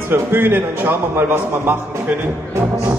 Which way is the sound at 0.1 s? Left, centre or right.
Right.